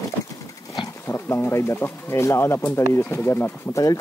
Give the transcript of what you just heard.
Sarap ng ride na to. Ngayon lang ako napunta dito sa lugar na to. Matagal.